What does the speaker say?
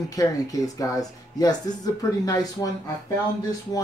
Carrying case, guys. Yes, this is a pretty nice one. I found this one.